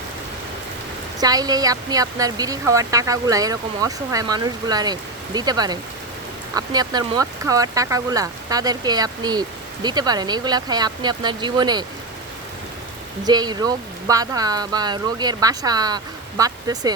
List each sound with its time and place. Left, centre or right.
1.2 s speech: centre
13.2 s speech: centre